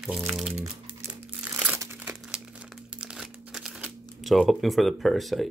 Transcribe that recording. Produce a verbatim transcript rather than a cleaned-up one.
Spawn. So hoping for the Parasite.